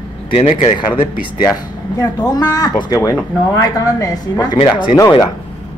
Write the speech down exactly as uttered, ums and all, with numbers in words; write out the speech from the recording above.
Tiene que dejar de pistear. Ya no toma. Pues qué bueno. No, ahí están las medicinas. Porque mira, si no, mira.